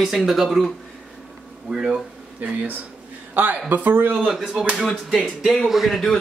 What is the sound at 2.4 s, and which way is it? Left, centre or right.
A woman's voice, right.